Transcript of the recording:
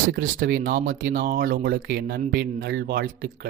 கிறிஸ்துவின் நாமத்தினால் உங்களுக்கு என் அன்பின் நல்வாழ்த்துக்கள்.